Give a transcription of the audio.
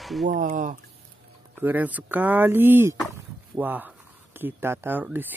Wah, keren sekali. Wah, kita taruh di sini.